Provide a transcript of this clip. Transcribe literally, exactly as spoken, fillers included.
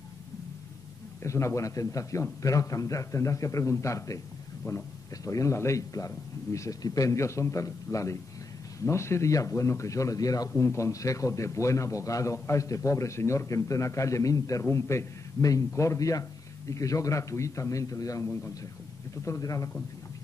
Es una buena tentación, pero tendrás, tendrás que preguntarte, bueno, estoy en la ley, claro, mis estipendios son para la ley. ¿No sería bueno que yo le diera un consejo de buen abogado a este pobre señor que en plena calle me interrumpe, me incordia, y que yo gratuitamente le diera un buen consejo? Esto te lo dirá la conciencia.